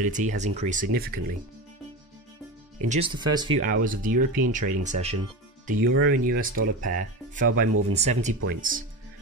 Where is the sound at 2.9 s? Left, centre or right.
Centre.